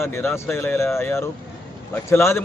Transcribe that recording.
నిరాశ్రయులు అయ్యారు. లక్షలాది.